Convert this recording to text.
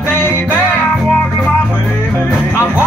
Baby. I'm walking to my baby. I'm